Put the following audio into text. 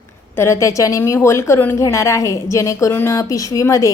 तर त्याच्याने मी होल करून घेणार आहे, जेणेकरून पिशवीमध्ये.